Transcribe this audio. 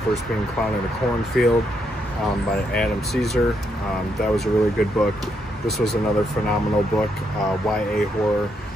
First being Clown in a Cornfield by Adam Cesare. That was a really good book. This was another phenomenal book, YA horror.